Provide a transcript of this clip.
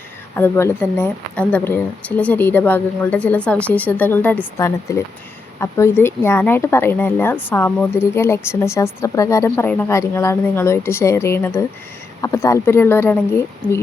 അതുപോലെ തന്നെ എന്താ പറയുക, ചില ശരീരഭാഗങ്ങളുടെ ചില സവിശേഷതകളുടെ അടിസ്ഥാനത്തിൽ. അപ്പോൾ ഇത് ഞാനായിട്ട് പറയണതല്ല, സാമുദ്രിക ലക്ഷണശാസ്ത്ര പ്രകാരം പറയുന്ന കാര്യങ്ങളാണ് നിങ്ങളുമായിട്ട് ഷെയർ ചെയ്യണത്. അപ്പോൾ താല്പര്യമുള്ളവരാണെങ്കിൽ.